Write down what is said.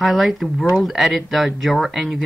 Highlight the worldedit.jar and you can